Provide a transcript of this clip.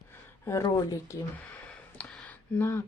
Ролики на.